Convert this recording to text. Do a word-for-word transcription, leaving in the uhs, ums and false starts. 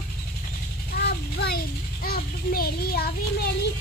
अब भाई अब मेली अभी मेली।